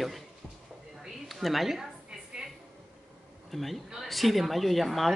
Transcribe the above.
¿De mayo? ¿De mayo? Sí, de mayo ya, madre.